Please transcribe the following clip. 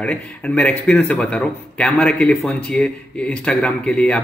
And मेरा experience से बता रहा हूँ, कैमरा के लिए फ़ोन चाहिए, इंस्टाग्राम के लिए या।